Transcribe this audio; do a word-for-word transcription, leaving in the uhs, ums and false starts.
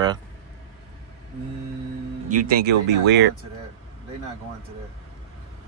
Bro. Mm, You think it would be weird? To that. They not going to that.